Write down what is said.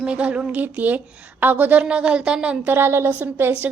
मी घालून घेते. अगोदर न घालता नंतर आलं लसूण पेस्ट.